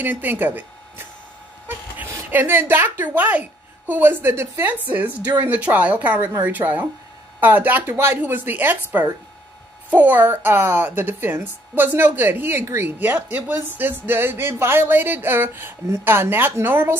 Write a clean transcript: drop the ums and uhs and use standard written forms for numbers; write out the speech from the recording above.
Didn't think of it. And then Dr. White, who was the defenses during the trial, Conrad Murray trial, Dr. White, who was the expert for the defense, was no good. He agreed. Yep, it violated not normal.